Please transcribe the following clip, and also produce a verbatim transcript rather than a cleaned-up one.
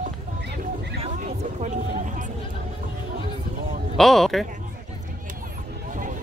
Malachi's recording from that. Oh, okay. Yeah, so just in case.